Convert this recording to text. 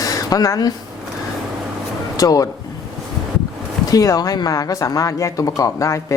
เพราะนั้น โจทย์ ที่เราให้มาก็สามารถแยกตัวประกอบได้เป็น